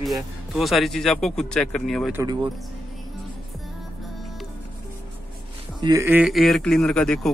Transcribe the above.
है, तो वो सारी चीजें आपको खुद चेक करनी है भाई थोड़ी बहुत। ये एयर क्लीनर का देखो।